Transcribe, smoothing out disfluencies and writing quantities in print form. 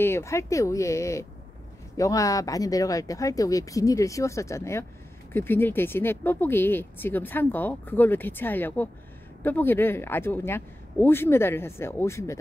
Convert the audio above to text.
활대 위에 영하 많이 내려갈 때 활대 위에 비닐을 씌웠었잖아요. 그 비닐 대신에 뼈보기 지금 산 거 그걸로 대체하려고 뼈보기를 아주 그냥 50m를 샀어요. 50m.